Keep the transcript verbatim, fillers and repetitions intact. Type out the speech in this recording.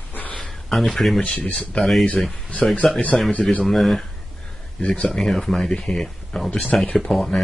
And it pretty much is that easy. So exactly the same as it is on there is exactly how I've made it here. I'll just take it apart now.